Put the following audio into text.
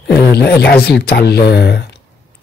العزل تاع.